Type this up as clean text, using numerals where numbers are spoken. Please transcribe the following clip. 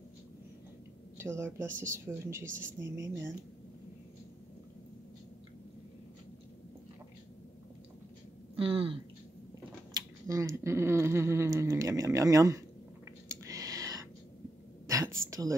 Dear Lord, bless this food in Jesus' name, amen. Yum, yum, yum, yum. That's delicious.